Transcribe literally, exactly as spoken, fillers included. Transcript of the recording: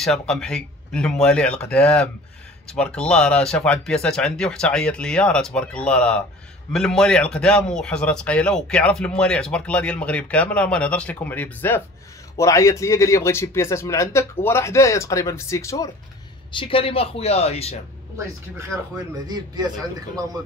هشام قمحي من المواليع القدام تبارك الله، راه شاف واحد البياسات عندي وحتى عيط ليا، راه تبارك الله راه من المواليع القدام وحجره ثقيلة وكيعرف المواليع تبارك الله ديال المغرب كامل. راه ما نهضرش لكم عليه بزاف، وراه عيط ليا قال لي بغيت شي بياسات من عندك، وراه حدايا تقريبا في ال secteur. شي كلمة أخويا هشام. الله يجزيك بخير أخويا المهدي، ال pièces عندك اللهم.